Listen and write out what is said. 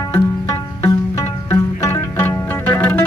(no speech)